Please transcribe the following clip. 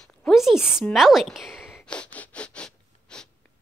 What is he smelling?